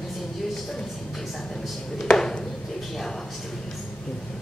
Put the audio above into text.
2011と2013でもシンクできるようにっていうケアはしております。